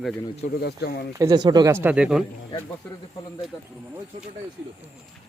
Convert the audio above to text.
দেখেন ওই ছোট গাছটা মানুষ এই যে ছোট গাছটা দেখুন, এক বছরে যে ফলন দেয় তার প্রমাণ ওই ছোটটাই ছিল।